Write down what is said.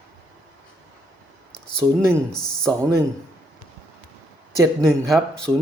012171ครับ